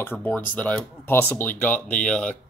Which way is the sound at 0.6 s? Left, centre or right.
Left.